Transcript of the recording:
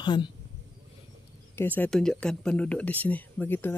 Oke, saya tunjukkan penduduk di sini. Begitulah.